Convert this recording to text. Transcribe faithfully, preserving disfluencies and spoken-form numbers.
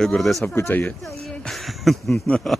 गुर्दे सब कुछ चाहिए। चाहिए।